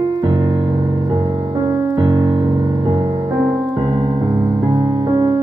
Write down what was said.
(no speech)